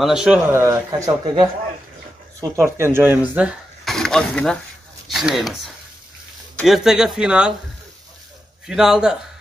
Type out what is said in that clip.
Mana shu kachalkaga suv tortgan joyimizda ozgina ishlaymiz. Ertaga final. Finalda.